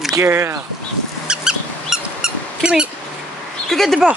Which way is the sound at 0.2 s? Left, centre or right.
Right.